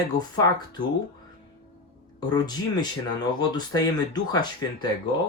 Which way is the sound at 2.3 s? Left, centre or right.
Centre.